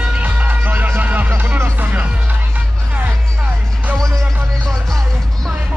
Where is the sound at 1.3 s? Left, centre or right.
Right.